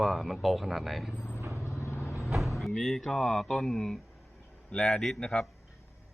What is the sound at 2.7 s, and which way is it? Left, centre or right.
A man's voice, centre.